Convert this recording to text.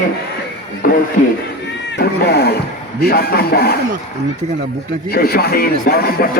গোলকি football 7 নম্বর। ঠিকানা বুক নাকি? সেই শাহিন 12 নম্বর।